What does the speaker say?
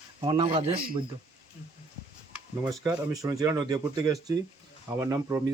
আমার নাম রাজেশ বৈদ্য। নমস্কার, আমি সুরঞ্জিলা নদিয়াপুর থেকে এসেছি। আমার নাম প্রমিত।